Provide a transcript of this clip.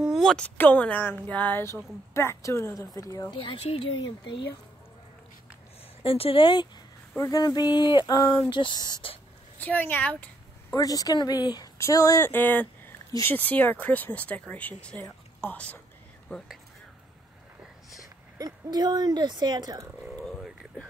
What's going on, guys? Welcome back to another video. Are you actually doing a video? And today we're gonna be just chilling out. We're just gonna be chilling, and you should see our Christmas decorations. They are awesome. Look. Doing the Santa.